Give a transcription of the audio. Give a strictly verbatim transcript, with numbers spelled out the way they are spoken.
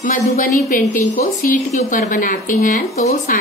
Madhubani painting को seat के ऊपर बनाते हैं तो।